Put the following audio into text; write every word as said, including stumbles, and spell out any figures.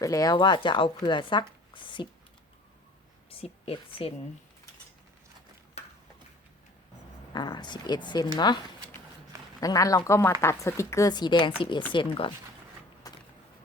ไปแล้วว่าจะเอาเผื่อสักสิบ สิบเอ็ดเซน อ่าสิบเอ็ดเซนเนาะ ดังนั้นเราก็มาตัดสติกเกอร์สีแดง สิบเอ็ด เซนก่อน